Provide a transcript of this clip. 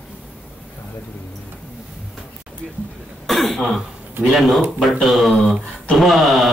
Villain, but ತುಂಬಾ.